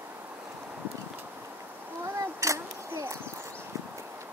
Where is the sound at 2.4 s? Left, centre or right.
Right.